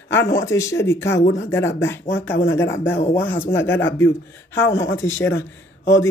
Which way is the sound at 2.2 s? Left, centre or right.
Left.